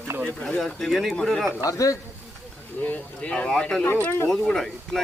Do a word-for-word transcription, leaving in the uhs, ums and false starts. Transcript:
అది అది తీయనీకి కూడా రాదు. ఆ వాటలు పోదు కూడా ఇట్లా.